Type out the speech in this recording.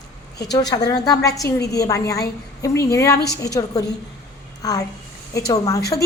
এঁচোড় সাধারণত আমরা চিংড়ি দিয়ে বানাই, এমনি নিরামিষ এঁচোড় করি, আর এঁচোড় মাংস দিয়ে।